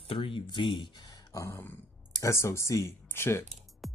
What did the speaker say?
3V SoC chip.